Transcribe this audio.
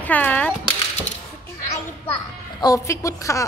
ครับ โอ้ฟิกบุตคา